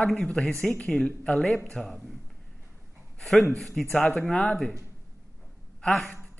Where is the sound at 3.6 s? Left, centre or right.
Centre.